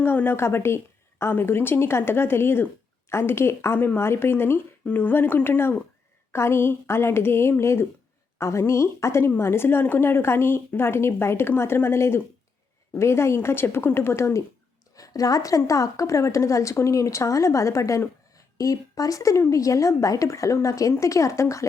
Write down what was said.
ఉన్నావు కాబట్టి ఆమె గురించి నీకు అంతగా తెలియదు. అందుకే ఆమె మారిపోయిందని నువ్వు అనుకుంటున్నావు. కానీ అలాంటిది ఏం లేదు. అవన్నీ అతని మనసులో అనుకున్నాడు, కానీ వాటిని బయటకు మాత్రం అనలేదు. వేద ఇంకా చెప్పుకుంటూ పోతోంది. రాత్రంతా అక్క ప్రవర్తన తలుచుకుని నేను చాలా బాధపడ్డాను. ఈ పరిస్థితి నుండి ఎలా బయటపడాలో నాకు ఎంతకీ అర్థం కాలేదు.